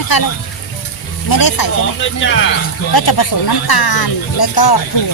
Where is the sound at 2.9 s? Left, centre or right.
Left.